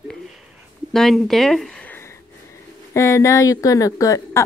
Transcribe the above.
Line there. And now you're gonna go up.